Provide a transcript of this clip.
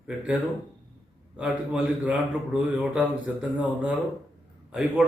పెట్టాను. వాటికి మళ్ళీ గ్రాంట్లు ఇప్పుడు ఇవ్వటానికి సిద్ధంగా ఉన్నారు. అవి కూడా.